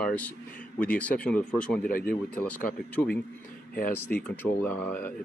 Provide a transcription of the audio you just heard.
With the exception of the first one that I did with telescopic tubing, has the control.